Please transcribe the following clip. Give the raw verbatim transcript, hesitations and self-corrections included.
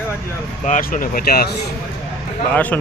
બારસો ને પચાસ, બારસો.